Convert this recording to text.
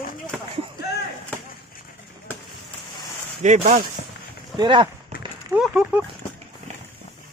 Okay, Banks. Tira. Woohoo!